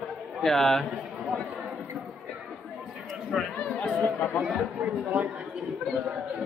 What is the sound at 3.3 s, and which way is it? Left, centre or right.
Speech, centre.